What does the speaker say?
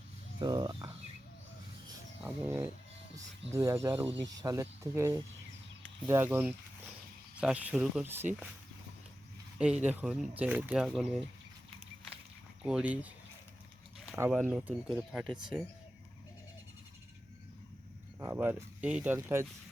তো আমি 2019 সালের থেকে ড্রাগন চাষ শুরু করছি। এই দেখুন যে ড্রাগনের কড়ি আবার নতুন করে ফাটেছে। আবার এই ডালটায়।